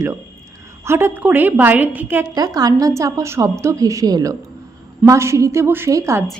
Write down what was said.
হঠাৎ করে বাইরে থেকে একটা কান্না চাপা শব্দ ভেসে এলো। মা সিঁড়িতে বসে কাঁদছে।